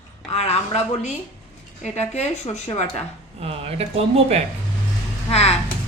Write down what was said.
আর আমরা বলি এটাকে সর্ষে বাটা। এটা কম্বো প্যাক। হ্যাঁ।